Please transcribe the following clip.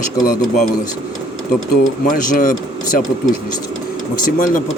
Шкала додавалась. Тобто майже вся потужність. Максимальна.